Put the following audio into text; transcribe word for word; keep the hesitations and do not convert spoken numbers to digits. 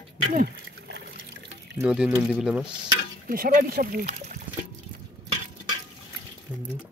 নদী নন্দী বিলে মাছ। নন্দী।